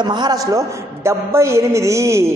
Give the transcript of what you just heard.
మహారాష్ట్రలో 78.